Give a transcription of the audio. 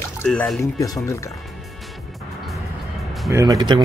La limpiazón del carro. Miren, aquí tengo.